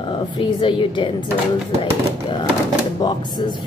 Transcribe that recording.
Freezer utensils like the boxes.